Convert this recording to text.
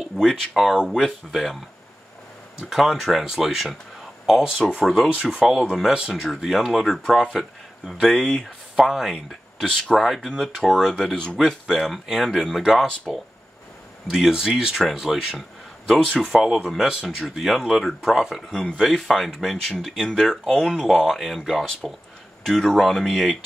Which are with them. The Khan translation. Also, for those who follow the messenger, the unlettered prophet, they find described in the Torah that is with them and in the gospel. The Aziz translation. Those who follow the messenger, the unlettered prophet, whom they find mentioned in their own law and gospel. Deuteronomy 8.